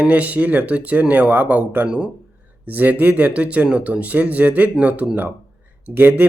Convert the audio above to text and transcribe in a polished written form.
শিল অর্থ হচ্ছে নেওয়া বা উঠানো, জেদিদ অর্থ হচ্ছে নতুন, শিল জেদিদ নতুন নাও। গেদি।